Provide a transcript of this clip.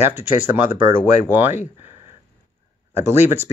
Have to chase the mother bird away. Why? I believe it's